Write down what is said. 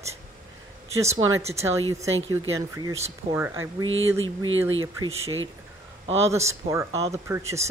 Just wanted to tell you thank you again for your support. I really, really appreciate all the support, all the purchases.